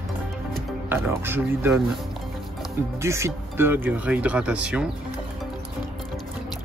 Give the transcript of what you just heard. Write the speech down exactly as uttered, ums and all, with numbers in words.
Alors, je lui donne du Fit Dog réhydratation.